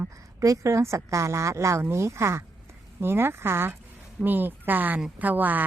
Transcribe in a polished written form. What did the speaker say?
ด้วยเครื่องสักการะเหล่านี้ค่ะ นี่นะคะ มีการถวาย